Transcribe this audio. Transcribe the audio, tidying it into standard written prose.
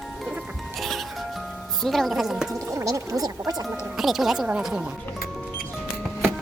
징그러운데 사주잖아. 이런 거 4명 동시에 갖고 꼴찌가 돈 먹기로. 아, 근데 좋은 여자친구가 오면 5명이야.